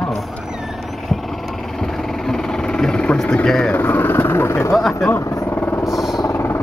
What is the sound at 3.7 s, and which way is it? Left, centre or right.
Vehicle, left.